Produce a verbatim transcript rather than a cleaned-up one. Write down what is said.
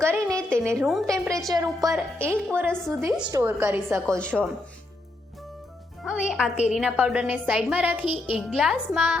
કરીને તેને room temperature ઉપર એક વર્ષ સુધી સ્ટોર કરી શકો છો. હવે આ કેરીના પાવડરને સાઈડમાં રાખી એક ગ્લાસમાં.